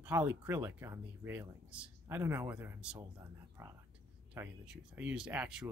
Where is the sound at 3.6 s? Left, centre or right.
Centre.